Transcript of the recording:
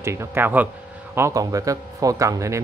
Trị nó cao hơn. Đó, còn về cái phôi cần thì anh em.